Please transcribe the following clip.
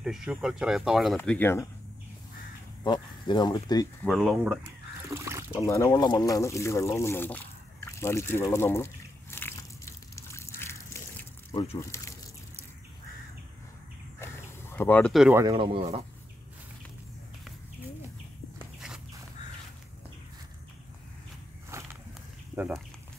Tissue culture ഏത്തവാഴ നട്ടിരിക്കുകയാണ്. അപ്പോൾ ഇതിന് നമ്മളിത്തിരി വെള്ളവും കൂടെ, നനവുള്ള മണ്ണാണ്, വലിയ വെള്ളമൊന്നും വേണ്ട, എന്നാലും ഇത്തിരി വെള്ളം നമ്മൾ ഒഴിച്ചു കൊടുക്കും. അപ്പോൾ അടുത്തൊരു വാഴയും കൂടെ നമുക്ക് നടാം. വേണ്ട.